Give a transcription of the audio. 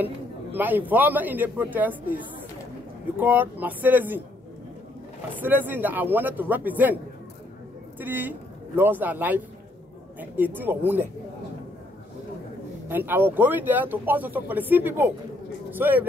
My involvement in the protest is because my citizen that I wanted to represent, 3 lost their life and 18 were wounded. And I was going there to also talk for the same people. So if